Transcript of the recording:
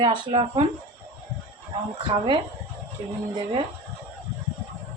আসলো এখন, এখন খাবে, টিফিন দেবে।